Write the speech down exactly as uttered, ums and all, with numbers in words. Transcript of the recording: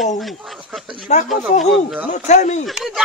For who? Na come for who? No, tell me.